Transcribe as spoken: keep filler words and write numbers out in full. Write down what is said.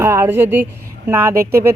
আর যদি না দেখতে পেতে।